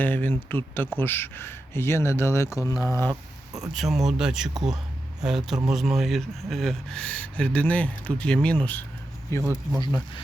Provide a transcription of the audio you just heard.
Він тут також є недалеко на цьому датчику тормозної рідини. Тут є мінус, його можна.